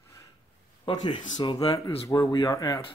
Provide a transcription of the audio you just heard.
Okay, so that is where we are at.